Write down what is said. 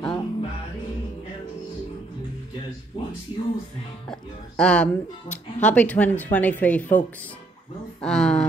What's your thing? Happy 2023, folks.